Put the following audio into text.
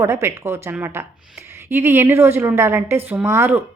కూడా పెట్టుకోవచ్చు అనమాట. ఇది ఎన్ని రోజులు ఉండాలంటే సుమారు